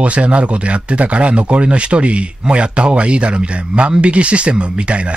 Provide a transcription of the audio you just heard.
性のあることやってたから、残りの一人もやった方がいいだろうみたいな、万引きシステムみたいな。